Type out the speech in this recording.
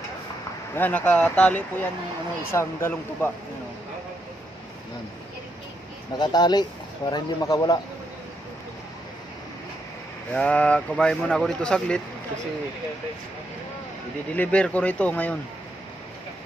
Yan, nakatali po yan ano, isang galong tuba. Yan, oh. Yan. Nakatali para hindi makawala. Kaya kumain muna ako dito saglit kasi i-deliver ko rito ngayon.